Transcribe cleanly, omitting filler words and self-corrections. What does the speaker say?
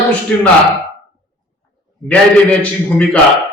गोष्टींना न्याय देण्याची भूमिका.